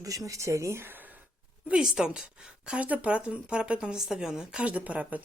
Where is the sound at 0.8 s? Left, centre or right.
Right.